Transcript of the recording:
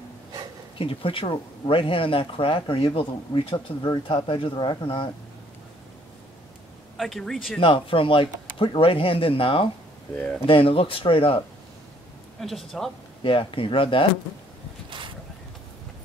Can you put your right hand in that crack? Are you able to reach up to the very top edge of the rack or not? I can reach it. No, from like, put your right hand in now. Yeah. And then look straight up. And just the top? Yeah, can you grab that?